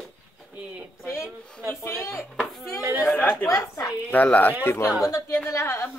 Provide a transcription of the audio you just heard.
Y pues, sí, y sí, da lástima. Sí, da lástima, hombre. Uno tiene las